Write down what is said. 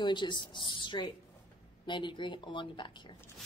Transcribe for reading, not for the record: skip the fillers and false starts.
Inches straight, 90 degree along the back here.